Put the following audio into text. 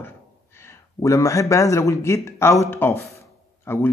ولما أحب أنزل أقول get out of، أقول.